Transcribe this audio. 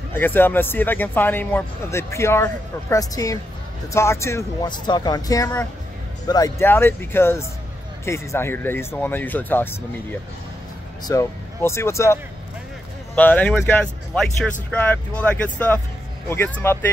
Like I said, I'm going to see if I can find any more of the PR or press team to talk to who wants to talk on camera, but I doubt it because Casey's not here today. He's the one that usually talks to the media. So we'll see what's up. But anyways, guys, like, share, subscribe, do all that good stuff. We'll get some updates.